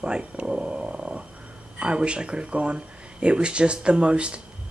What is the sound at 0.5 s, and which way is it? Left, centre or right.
Dog, centre.